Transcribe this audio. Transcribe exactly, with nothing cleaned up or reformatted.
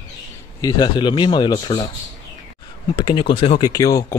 Y se hace lo mismo del otro lado. Un pequeño consejo que quiero